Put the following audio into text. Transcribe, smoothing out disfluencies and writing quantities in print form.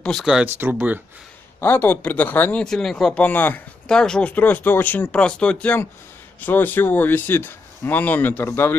Пускает с трубы. А это вот предохранительные клапана. Также устройство очень простое тем, что всего висит манометр давления.